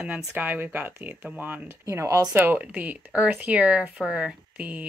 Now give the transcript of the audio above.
And then sky, we've got the wand. You know, also the earth here for the